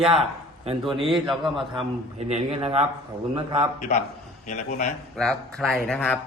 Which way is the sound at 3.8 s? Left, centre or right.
Left.